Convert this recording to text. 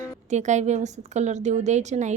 ते काही व्यवस्थित कलर देऊ द्यायचे नाही.